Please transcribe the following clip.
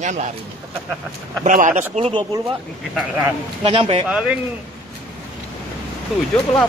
Lah hari ini. Berapa? Ada 10, 20, Pak? Enggak lah. Nggak nyampe? Paling 7 atau